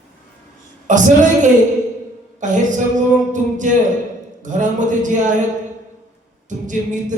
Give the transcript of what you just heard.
असं नाही काही का हे सर्व मग तुमचे घरामध्ये जे आहेत तुमचे मित्र.